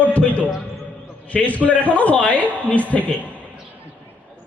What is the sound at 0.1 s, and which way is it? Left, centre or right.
Music, left.